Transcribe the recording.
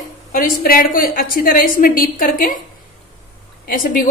और इस ब्रेड को अच्छी तरह इसमें डीप करके ऐसे भिगो।